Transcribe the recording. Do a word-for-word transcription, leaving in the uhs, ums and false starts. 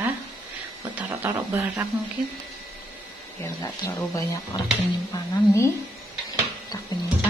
Buat taruh-taruh barang mungkin, biar nggak terlalu banyak rak penyimpanan nih. Rak penyimpanan.